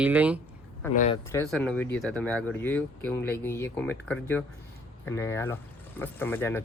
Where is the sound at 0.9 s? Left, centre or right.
Centre.